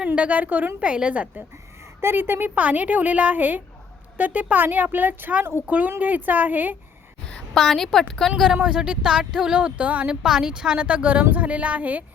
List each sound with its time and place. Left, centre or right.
0.2 s speech: right
2.0 s a woman's voice: right
7.5 s a woman's voice: centre
8.6 s speech: centre
10.2 s speech: centre